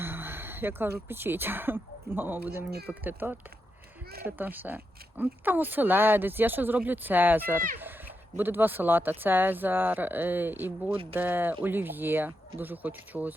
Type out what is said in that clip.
Я кажу, печіть. Мама буде мені пекти торт. Що там ще? Ну, там оселедець, я ще зроблю цезар. Буде два салата: цезар і буде олів'є. Дуже хочу чогось.